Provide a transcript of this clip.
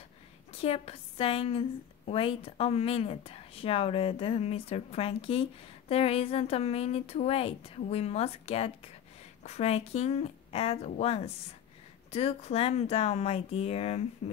keep saying wait a minute, shouted Mr. Cranky. There isn't a minute to wait. We must get cracking at once. Do climb down, my dear.